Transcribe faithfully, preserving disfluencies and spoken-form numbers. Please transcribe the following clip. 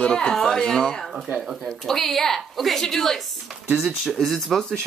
Little Yeah. Oh, yeah, confessional. yeah. Okay, okay, okay. Okay, yeah. We should do Okay, do like. Does it? Sh- is it supposed to show?